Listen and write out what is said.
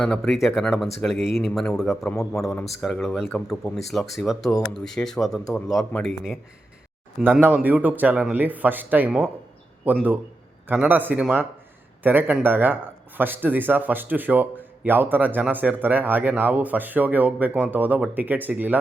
ನನ್ನ ಪ್ರೀತಿಯ ಕನ್ನಡ ಮನಸ್ಸುಗಳಿಗೆ ಈ ನಿಮ್ಮನೆ ಹುಡುಗ ಪ್ರಮೋದ್ ಮಾಡುವ ನಮಸ್ಕಾರಗಳು. Welcome to Pomi's vlogs. ಇವತ್ತು ಒಂದು ವಿಶೇಷವಾದಂಥ ಒಂದು ಲಾಗ್ ಮಾಡಿದ್ದೀನಿ. ನನ್ನ ಒಂದು ಯೂಟ್ಯೂಬ್ ಚಾನಲಲ್ಲಿ ಫಸ್ಟ್ ಟೈಮು ಒಂದು ಕನ್ನಡ ಸಿನಿಮಾ ತೆರೆ ಕಂಡಾಗ ಫಸ್ಟ್ ದಿವಸ ಫಸ್ಟು ಶೋ ಯಾವ ಥರ ಜನ ಸೇರ್ತಾರೆ, ಹಾಗೆ ನಾವು ಫಸ್ಟ್ ಶೋಗೆ ಹೋಗಬೇಕು ಅಂತ ಹೋದ, ಬಟ್ ಟಿಕೆಟ್ ಸಿಗಲಿಲ್ಲ.